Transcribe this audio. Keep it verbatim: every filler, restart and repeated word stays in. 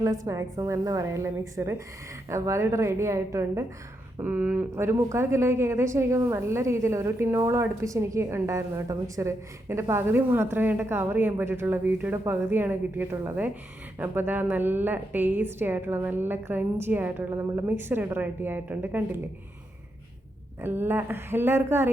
Snacks എന്ന് തന്നെ പറയാമല്ലേ mixer. അപ്പോൾ അതിവിടെ റെഡി ആയിട്ടുണ്ട്. ഒരു മുക്കാൽ കിലോയ്ക്ക് ഏകദേശം എനിക്കൊന്ന് നല്ല രീതിയിൽ ഒരു ടിന്നോളം അടുപ്പിച്ച് എനിക്ക് ഉണ്ടായിരുന്നു കേട്ടോ മിക്സർ. ഇതിന്റെ പകുതി മാത്രമേ എന്റെ കവർ ചെയ്യാൻ പറ്റിയിട്ടുള്ളൂ, വീഡിയോയുടെ പകുതിയാണ് കിട്ടിയിട്ടുള്ളത്. അപ്പോൾ അതാ നല്ല ടേസ്റ്റി ആയിട്ടുള്ള നല്ല ക്രഞ്ചി ആയിട്ടുള്ള നമ്മളുടെ മിക്സർ ഇവിടെ റെഡി ആയിട്ടുണ്ട്. കണ്ടില്ലേ, നല്ല എല്ലാവർക്കും അറിയാം.